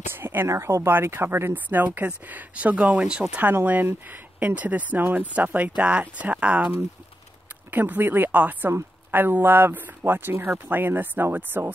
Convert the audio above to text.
And her whole body covered in snow, because she'll go and she'll tunnel in into the snow and stuff like that. Completely awesome. I love watching her play in the snow. It's so,